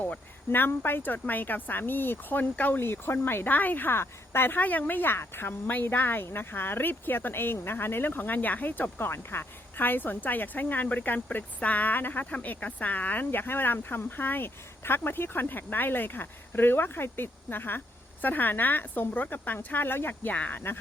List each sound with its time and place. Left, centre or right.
0.5 s speech: left
9.0 s speech: left